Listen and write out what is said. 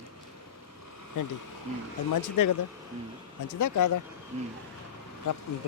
ఏంటి అది మంచిదే కదా, మంచిదా కాదా?